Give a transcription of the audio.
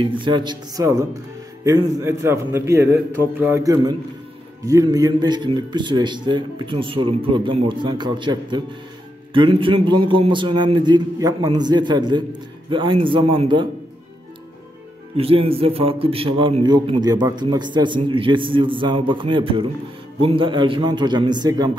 Bilgisayar çıktısı alın. Evinizin etrafında bir yere toprağa gömün. 20-25 günlük bir süreçte bütün sorun problem ortadan kalkacaktır. Görüntünün bulanık olması önemli değil. Yapmanız yeterli. Ve aynı zamanda üzerinizde farklı bir şey var mı yok mu diye baktırmak isterseniz ücretsiz yıldızname bakımı yapıyorum. Bunu da Ercüment Hocam Instagram